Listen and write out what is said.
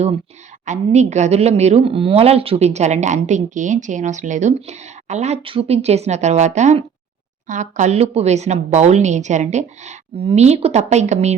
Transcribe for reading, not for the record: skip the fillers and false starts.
అన్ని గదుల్లో మీరు మూలలు చూపించాలండి, అంతే, ఇంకేం చేయనవసరం లేదు. అలా చూపించేసిన తర్వాత ఆ కల్లుప్పు వేసిన బౌల్ని ఏం చేయాలంటే మీకు తప్ప ఇంకా మీ